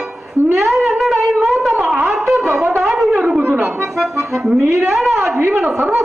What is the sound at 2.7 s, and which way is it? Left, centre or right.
Wind instrument, centre.